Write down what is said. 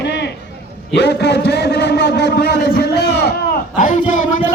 ఈ యొక్క జోగులాంబ గద్వాల జిల్లా ఐజా మండలం.